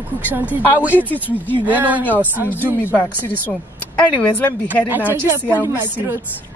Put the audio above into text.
Cook something. I will eat it with you. Then on yours, you do me back. See this one. Anyways, let me be heading out. You see, I'll miss you.